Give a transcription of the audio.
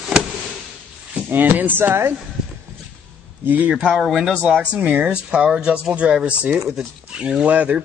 And inside, you get your power windows, locks, and mirrors, power adjustable driver's seat with the leather.